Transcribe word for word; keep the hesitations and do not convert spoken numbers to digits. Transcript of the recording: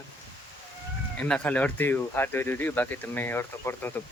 એમાં ખાલી અડધી હાથ રહ્યું, બાકી તમે અડધો પડતો તો.